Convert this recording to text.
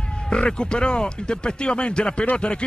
Recuperó intempestivamente la pelota el equipo.